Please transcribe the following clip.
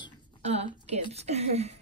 Gibbs.